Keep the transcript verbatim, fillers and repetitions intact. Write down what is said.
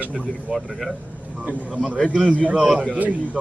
దీనికి వాటర్గా మన రైతులకు నీళ్ళు రావాలంటే ఈ.